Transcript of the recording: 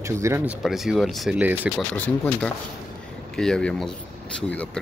Muchos dirán, es parecido al CLS 450 que ya habíamos subido, pero